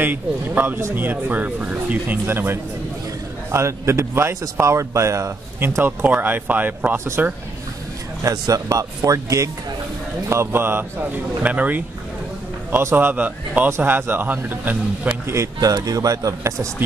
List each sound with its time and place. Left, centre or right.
0.0 s speech: right
5.8 s speech: right
8.2 s a man's voice: right
10.3 s speech: right
12.9 s speech: right
15.2 s a man's voice: right